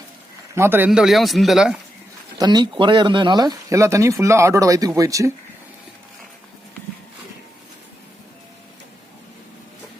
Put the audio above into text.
மாத்திரை எந்த வழியாகவும் சிந்தலை. தண்ணி குறைய இருந்ததுனால எல்லா தண்ணியும் ஃபுல்லாக ஆடோட வயிற்றுக்கு போயிடுச்சு.